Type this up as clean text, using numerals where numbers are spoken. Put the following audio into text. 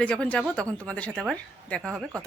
যখন যাব তখন তোমাদের সাথে আবার দেখা হবে, কথা।